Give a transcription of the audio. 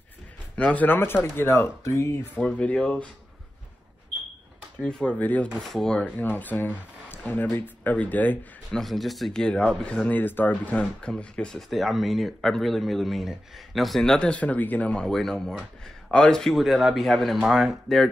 You know what I'm saying? I'm gonna try to get out 3-4 videos. 3-4 videos before, you know what I'm saying, on every day, you know what I'm saying, just to get it out, because I need to start becoming consistent. I mean it. I really, really mean it. You know what I'm saying? Nothing's finna be getting in my way no more. All these people that I be having in mind, they're